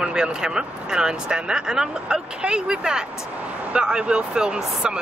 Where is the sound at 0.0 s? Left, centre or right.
Centre.